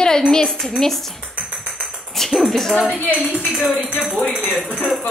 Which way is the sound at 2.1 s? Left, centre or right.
Centre.